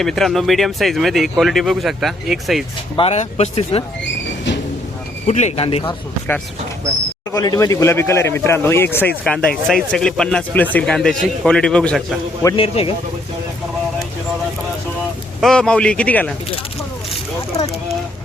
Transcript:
मित्रांनो, medium size मध्ये quality बघू शकता. एक साईज 1235 ना? कुठले कांदे? क्वालिटीमध्ये गुलाबी कलर आहे मित्रांनो. एक साईज कांदा आहे. साईज सगळी 50 प्लस येईल कांद्याची. क्वालिटी बघू शकता. वडनेरचे आहे का? हो माऊली, किती गेला?